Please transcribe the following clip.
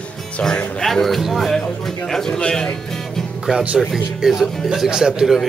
Sorry, I'm gonna. Crowd surfing is accepted over.